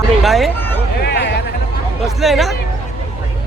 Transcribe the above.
काय आहे? बसलंय ना?